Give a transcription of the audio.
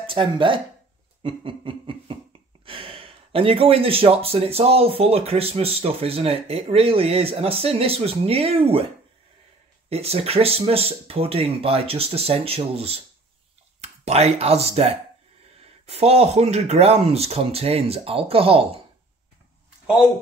September. And you go in the shops and it's all full of Christmas stuff, isn't it? It really is. And I seen this was new. It's a Christmas pudding by Just Essentials. By Asda. 400 grams contains alcohol. Ho,